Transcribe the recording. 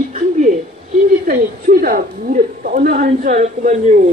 이 큰 비에 흰 땅이 죄다 물에 떠나가는 줄 알았구만요.